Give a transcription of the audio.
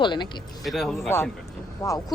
বলে নাকি? এটা হলো Russian cut. Wow.